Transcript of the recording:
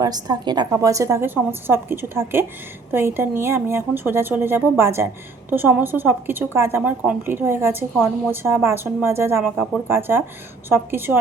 Purse থাকে, টাকা পয়সা থাকে, সমস্ত সব কিছু থাকে। তো এইটা নিয়ে আমি এখন সোজা চলে যাব বাজার। তো সমস্ত সব কিছু কাজ আমার কমপ্লিট হয়ে গেছে, ঘর মোছা, বাসন মাজা, জামা কাপড় কাচা সব কিছু।